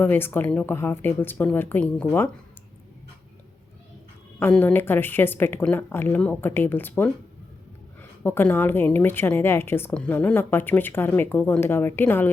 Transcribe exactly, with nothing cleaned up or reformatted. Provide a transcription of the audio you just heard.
వేసుకోవాలండి. ఒక half table spoon వరకు ఇంగువ, అందులోనే క్రష్ చేసి పెట్టుకున్న అల్లం ఒక టేబుల్ స్పూన్, ఒక నాలుగు ఎండుమిర్చి అనేది యాడ్ చేసుకుంటున్నాను. నాకు పచ్చిమిర్చి కారం ఎక్కువగా ఉంది కాబట్టి నాలుగు.